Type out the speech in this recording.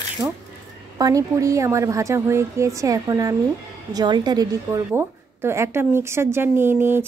পানিপুরি আমার ভাজা হয়ে গিয়েছে, এখন আমি জলটা রেডি করব। তো একটা মিক্সার জার নিয়ে নিয়েছি।